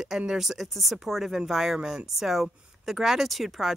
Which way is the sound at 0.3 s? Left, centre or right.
Centre.